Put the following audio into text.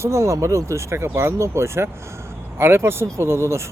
Personal নাম্বারে 29 টাকা 52 পয়সা, 2.5% প্রণোদনা।